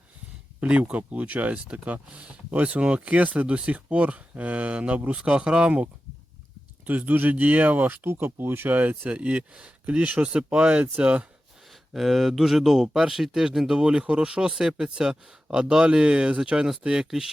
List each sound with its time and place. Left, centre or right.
0.6 s speech: right
3.0 s speech: right
5.2 s speech: right
6.8 s speech: right
8.0 s speech: right
8.7 s speech: right
11.9 s speech: centre